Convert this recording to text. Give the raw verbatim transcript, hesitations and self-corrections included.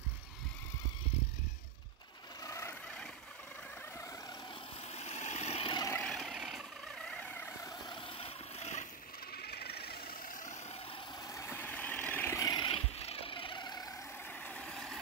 (no speech)